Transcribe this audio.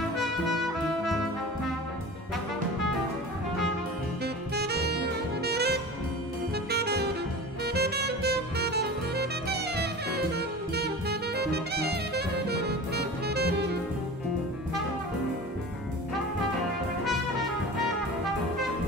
(no speech)